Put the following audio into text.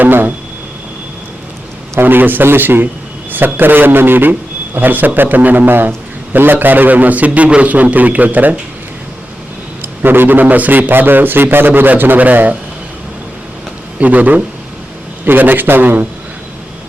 ಅವನಿಗೆ ಸಲ್ಲಿಸಿ ಸಕ್ಕರೆಯನ್ನು ನೀಡಿ ಹರಸಪ್ಪ ತಂದೆ ನಮ್ಮ ಎಲ್ಲ ಕಾರ್ಯಗಳನ್ನ ಸಿದ್ಧಿಗೊಳಿಸು ಅಂತೇಳಿ ಕೇಳ್ತಾರೆ. ನೋಡಿ, ಇದು ನಮ್ಮ ಶ್ರೀಪಾದ ಬೂದಾಜನವರ ಇದು. ಈಗ ನೆಕ್ಸ್ಟ್ ನಾವು.